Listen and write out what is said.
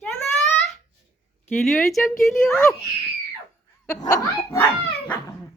Geliyor Ecem, geliyor.